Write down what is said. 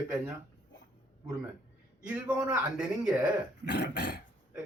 뺐냐? 물으면 일본은 안 되는 게.